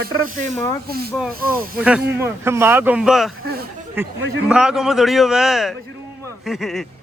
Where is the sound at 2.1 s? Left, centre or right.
Centre.